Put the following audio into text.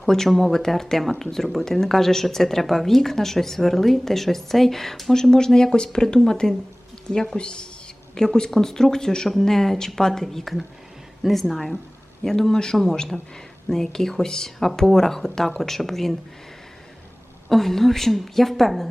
Хочу вмовити Артема тут зробити. Він каже, що це треба вікна, щось сверлити, щось цей. Може, можна якось придумати якусь конструкцію, щоб не чіпати вікна. Не знаю. Я думаю, що можна на якихось опорах, отак от, щоб він. Ой, ну, в общем, я впевнена.